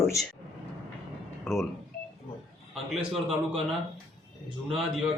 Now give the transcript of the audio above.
Bharuch. Role. Ankleshwar તાલુકાના જૂના દીવા.